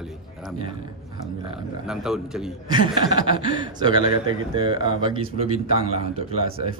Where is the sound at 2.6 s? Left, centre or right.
Centre.